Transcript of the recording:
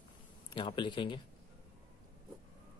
यहाँ पे लिखेंगे।